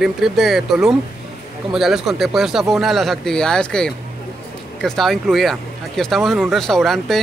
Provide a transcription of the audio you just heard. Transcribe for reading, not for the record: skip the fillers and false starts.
Dream Trip de Tulum. Como ya les conté, pues esta fue una de las actividades que estaba incluida. Aquí estamos en un restaurante.